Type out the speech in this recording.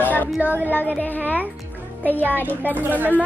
सब लोग लग रहे हैं तैयारी करने में।